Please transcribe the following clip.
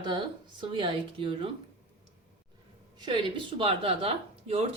Sıvı yağ ekliyorum. Şöyle bir su bardağı da yoğurt.